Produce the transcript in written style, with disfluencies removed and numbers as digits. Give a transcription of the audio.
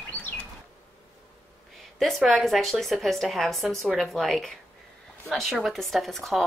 This rug is actually supposed to have some sort of like, I'm not sure what this stuff is called.